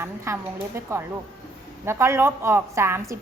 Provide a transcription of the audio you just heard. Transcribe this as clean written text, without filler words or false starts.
ทำวงเล็บไว้ก่อนลูก แล้วก็ลบออก